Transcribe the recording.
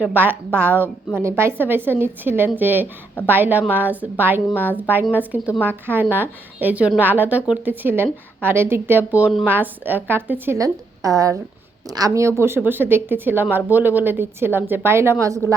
বা মানে বাইসা বাইসা নিচ্ছিলেন যে বাইলা মাছ, বাইং মাছ। বাইং মাছ কিন্তু মা খায় না, এই জন্য আলাদা করতেছিলেন। আর এদিক দিয়ে বোন মাছ কাটতেছিলেন, আর আমিও বসে বসে দেখতেছিলাম আর বলে বলে দিচ্ছিলাম যে বাইলা মাছগুলো।